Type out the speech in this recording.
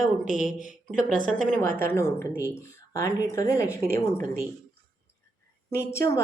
ఉంటే ఇంట్లో ప్రశాంతమైన వాతావరణం ఉంటుంది. అలాంటి ఇంట్లోనే లక్ష్మీదేవి ఉంటుంది. నిత్యం.